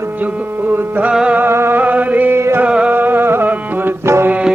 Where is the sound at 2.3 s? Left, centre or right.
Right.